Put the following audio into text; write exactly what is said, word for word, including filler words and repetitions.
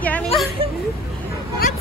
Yummy.